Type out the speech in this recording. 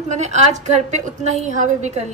मैंने आज घर पे उतना ही यहाँ पे भी कर।